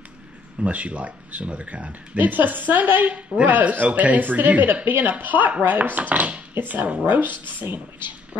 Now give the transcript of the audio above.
Unless you like some other kind. Then it's a Sunday roast, okay, but instead of it being a pot roast, it's a roast sandwich.